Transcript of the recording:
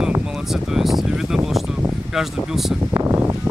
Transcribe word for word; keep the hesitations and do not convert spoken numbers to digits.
Ну, молодцы, то есть видно было, что каждый бился.